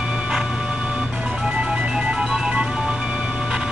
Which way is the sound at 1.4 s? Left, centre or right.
Centre.